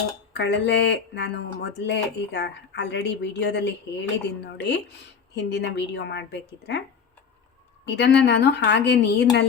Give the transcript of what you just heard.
ಕಳಲೆ ನಾನು ಮೊದಲೇ ಈಗ ಆಲ್ರೆಡಿ ವಿಡಿಯೋದಲ್ಲಿ ಹೇಳಿದ್ದೀನಿ ನೋಡಿ, ಹಿಂದಿನ ವಿಡಿಯೋ ಮಾಡಬೇಕಿದ್ರೆ. ಇದನ್ನು ನಾನು ಹಾಗೆ ನೀರಿನಲ್ಲಿ.